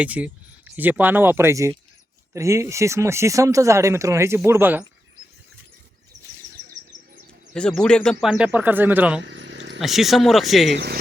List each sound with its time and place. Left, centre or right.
0.0 s speech: centre
6.1 s bird: right
7.5 s speech: centre
9.2 s a sound: right
9.8 s speech: centre
10.7 s speech: right